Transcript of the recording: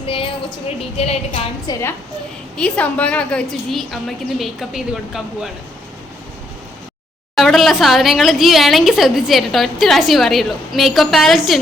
ഞാൻ കുറച്ചും കൂടി ഡീറ്റെയിൽ ആയിട്ട് കാണിച്ചു തരാം. ഈ സംഭവങ്ങളൊക്കെ വെച്ച് ജി അമ്മയ്ക്കിന്ന് മേക്കപ്പ് ചെയ്ത് കൊടുക്കാൻ പോവാണ്. അവിടെയുള്ള സാധനങ്ങൾ ജി വേണമെങ്കിൽ ശ്രദ്ധിച്ചു കേട്ടോ, ഒറ്റ പ്രാവശ്യം പറയുള്ളൂ. Makeup palette.